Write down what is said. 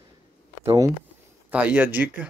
Então, tá aí a dica.